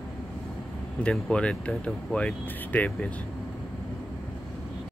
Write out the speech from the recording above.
দেন পরেরটা, এটা হোয়াইট স্টেপের।